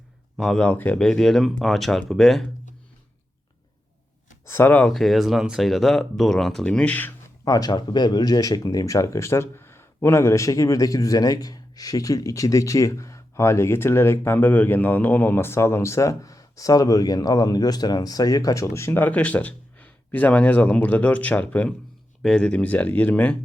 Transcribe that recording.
Mavi halkaya B diyelim. A çarpı B. Sarı halkaya yazılan sayıyla da doğru orantılıymış. A çarpı B bölü C şeklindeymiş arkadaşlar. Buna göre şekil 1'deki düzenek şekil 2'deki hale getirilerek pembe bölgenin alanı 10 olması sağlanırsa sarı bölgenin alanını gösteren sayı kaç olur? Şimdi arkadaşlar biz hemen yazalım. Burada 4 çarpı B dediğimiz yer 20.